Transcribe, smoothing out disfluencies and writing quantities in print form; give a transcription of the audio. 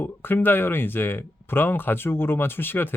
크림 다이얼은 이제 브라운 가죽으로만 출시가